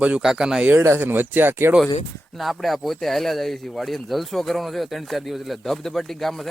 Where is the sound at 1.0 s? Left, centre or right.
Right.